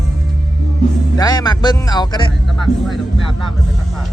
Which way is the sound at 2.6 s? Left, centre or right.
Centre.